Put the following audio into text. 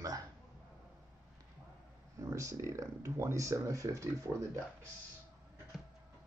Emerson Etem, 27 of 50 for the Ducks.